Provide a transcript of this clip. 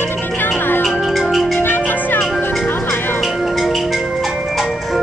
你明天要来哦，明天要做下午的，你还要来哦。